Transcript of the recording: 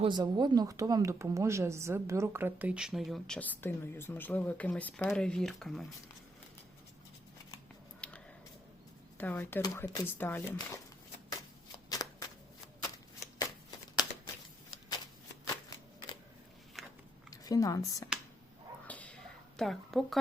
Завгодно, хто вам допоможе з бюрократичною частиною, з, можливо, якимись перевірками. Давайте рухатись далі. Фінанси. Так, по